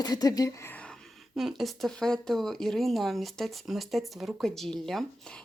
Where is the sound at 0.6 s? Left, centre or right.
Centre.